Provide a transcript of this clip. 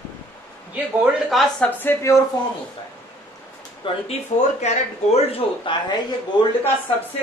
ये गोल्ड का सबसे प्योर फॉर्म होता है। 24 कैरेट गोल्ड जो होता है ये गोल्ड का सबसे